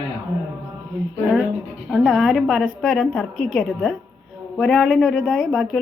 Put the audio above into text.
അതുകൊണ്ട് ആരും പരസ്പരം തർക്കിക്കരുത്. ഒരാളിനൊരിതായി ബാക്കിയുള്ള.